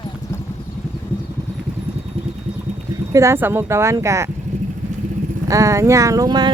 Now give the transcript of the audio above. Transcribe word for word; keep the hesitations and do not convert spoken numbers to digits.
คือทางสมุกตะวันกะ อ่าย่างลงมา